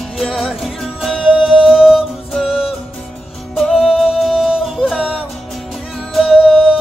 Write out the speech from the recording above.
Yeah, he loves us. Oh, how he loves.